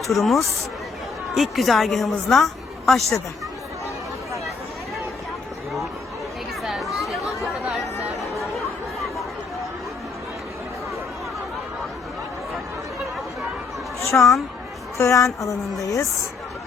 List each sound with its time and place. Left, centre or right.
0.1 s a woman's voice: centre
6.6 s chatter: centre
8.5 s chatter: centre
14.2 s a woman's voice: centre
14.9 s speech: left